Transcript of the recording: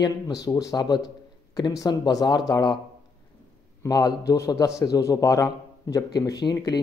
मसूर साबित क्रिम्सन बाज़ार दाड़ा माल 210 से 212, जबकि मशीन।